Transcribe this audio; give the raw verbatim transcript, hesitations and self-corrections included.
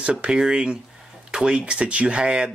Disappearing tweaks that you had.